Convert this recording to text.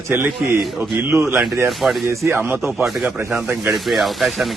చెల్లికి ఒక ఇల్లు లాంటిది ఏర్పాటు చేసి అమ్మతో పాటుగా ప్రశాంతంగా గడిపే అవకాశాన్ని.